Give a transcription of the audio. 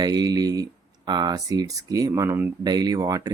Daily ఆ సీడ్స్కి మనం daily watering.